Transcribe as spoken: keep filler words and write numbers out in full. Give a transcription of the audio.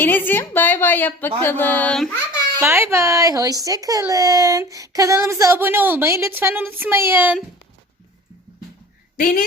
Denizciğim, bay bay yap bakalım. Bay bay. Hoşça kalın. Kanalımıza abone olmayı lütfen unutmayın. Deniz.